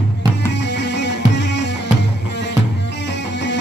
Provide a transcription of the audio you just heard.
(no speech)